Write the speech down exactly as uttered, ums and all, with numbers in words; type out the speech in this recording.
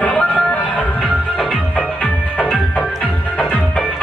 (no speech)